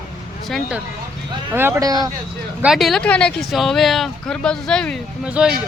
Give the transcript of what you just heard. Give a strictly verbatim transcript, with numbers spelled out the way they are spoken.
Centre. હવે આપણે ગાડી લખાઈ નાખી છે, હવે ઘર બાજુ જાવી, તમે જોઈ લો.